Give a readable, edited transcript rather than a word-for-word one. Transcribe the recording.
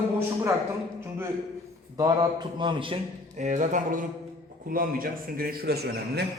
Boşluk bıraktım çünkü daha rahat tutmam için. Zaten buraları kullanmayacağım. Süngerin şurası önemli.